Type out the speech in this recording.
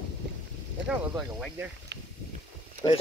That kind of look like a leg there.